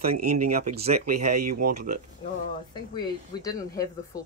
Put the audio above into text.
Thing ending up exactly how you wanted it? Oh, I think we didn't have the full